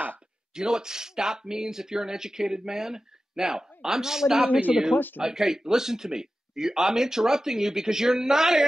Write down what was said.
Do you know what stop means if you're an educated man? Now, I'm stopping you. Okay, listen to me. I'm interrupting you because you're not